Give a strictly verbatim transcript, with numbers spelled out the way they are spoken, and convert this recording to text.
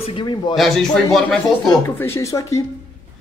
Conseguiu ir embora. É, a gente foi embora, mas voltou. Que eu fechei isso aqui.